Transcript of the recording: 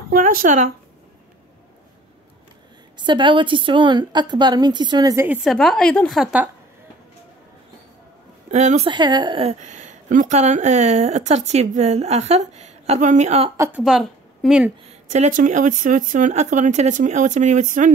و10. 97 أكبر من 90 زائد 7 أيضا خطأ. نصحح المقارنة الترتيب الآخر. 400 أكبر من 399 أكبر من 398.